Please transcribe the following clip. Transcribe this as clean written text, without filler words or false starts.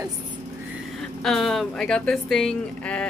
I got this thing at